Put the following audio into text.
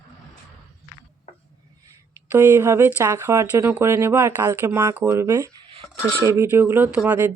তো এইভাবে চা খাওয়ার জন্য করে নেব, আর কালকে মা করবে, তো সেই ভিডিওগুলো তোমাদের।